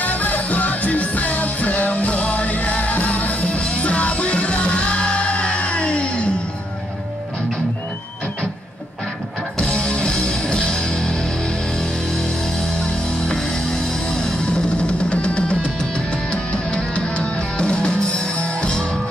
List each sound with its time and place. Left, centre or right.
0.0 s music: left
9.6 s music: centre